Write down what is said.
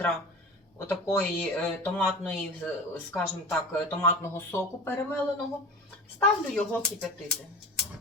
Отакої томатної, скажімо так, томатного соку перемеленого. Ставлю його кип'ятити.